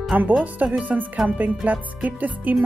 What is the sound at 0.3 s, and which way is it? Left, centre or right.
Speech, right.